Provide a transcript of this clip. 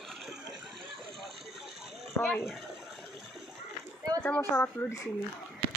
Oh iya. Kita mau sholat dulu di sini.